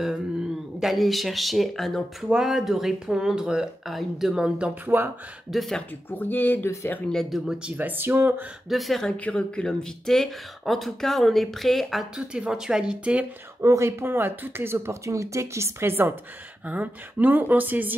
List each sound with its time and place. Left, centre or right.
0.7 s speech: centre
2.2 s speech: centre
4.8 s speech: right
5.5 s speech: centre
6.0 s speech: left
7.1 s speech: centre
7.5 s speech: centre
8.6 s speech: centre
9.1 s speech: centre
13.6 s speech: right